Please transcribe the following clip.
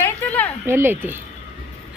ಎಲ್ಲೈತಿ?